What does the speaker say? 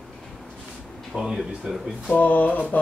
How long you have this therapy? For about